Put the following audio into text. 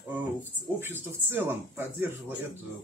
Общество в целом поддерживало эту